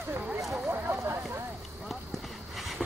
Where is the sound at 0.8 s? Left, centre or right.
Right.